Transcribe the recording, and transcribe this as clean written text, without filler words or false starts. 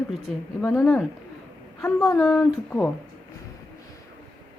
그랬지. 이번에는 한 번은 두 코.